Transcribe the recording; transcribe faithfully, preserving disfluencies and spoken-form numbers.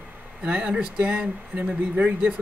And I understand, and it may be very difficult.